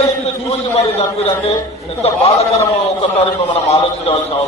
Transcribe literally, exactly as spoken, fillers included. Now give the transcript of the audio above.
చూసి మరి చంపిరంటే ఎంత బాధాకరమో ఒక్కసారి మనం ఆలోచించవలసిన.